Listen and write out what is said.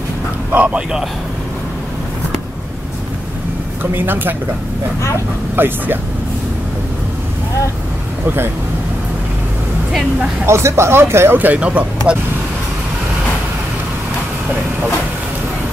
Oh my God. คุณมีน้ำแข็งไหมครับ Ice, yeah. Okay. 10 baht. Oh, 10 baht. Okay, no problem. But okay.